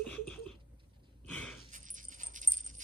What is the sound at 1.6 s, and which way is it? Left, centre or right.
Dog, right.